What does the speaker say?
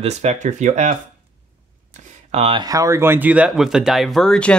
This vector field F. How are we going to do that? With the divergence.